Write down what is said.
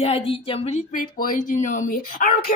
Daddy, somebody spray poison on me. I don't care.